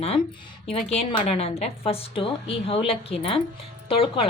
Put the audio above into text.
ಇವಾಗ ಏನು ಮಾಡೋಣ ಅಂದರೆ, ಫಸ್ಟು ಈ ಅವಲಕ್ಕಿನ ತೊಳ್ಕೊಳ್ಳೋಣ.